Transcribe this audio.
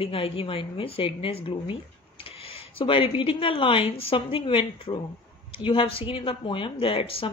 आएगी mind में, sadness, gloomy. So by repeating the line, something went wrong. You have seen in the poem that.